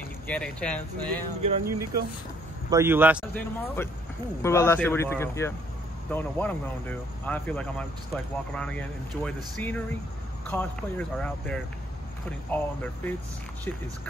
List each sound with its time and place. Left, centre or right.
0.3 s speech: centre
1.6 s speech: right
2.7 s speech: centre